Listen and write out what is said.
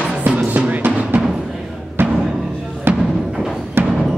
This is so strange.